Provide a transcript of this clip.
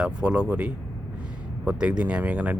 Follow করি। প্রত্যেক দিনই আমি এখানে।